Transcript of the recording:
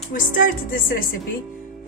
We start this recipe.